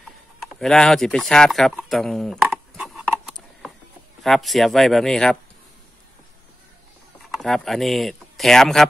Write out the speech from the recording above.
เวลาเราจะไปชาร์จครับต้อง ครับเสียบไว้แบบนี้ครับ ครับ อันนี้แถมครับ